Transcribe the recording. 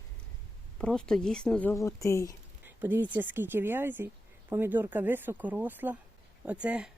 Просто дійсно золотий. Подивіться, скільки в'язі. Помідорка високоросла. Оце.